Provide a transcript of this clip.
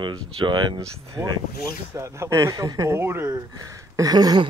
Was giant thing. What was that? That was like a boulder.